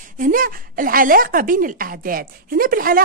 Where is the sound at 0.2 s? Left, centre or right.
Right.